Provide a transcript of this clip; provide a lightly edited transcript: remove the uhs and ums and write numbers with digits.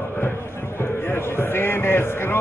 Bježi, sine, skroz.